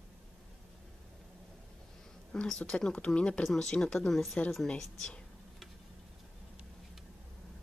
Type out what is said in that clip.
Съответно, като мине през машината, да не се размести.